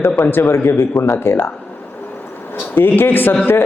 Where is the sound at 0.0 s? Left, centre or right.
Left.